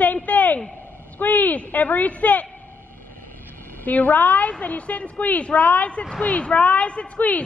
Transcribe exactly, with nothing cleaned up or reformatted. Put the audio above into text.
Same thing. Squeeze every sit. So you rise, then you sit and squeeze. Rise, sit, squeeze, rise, sit, squeeze.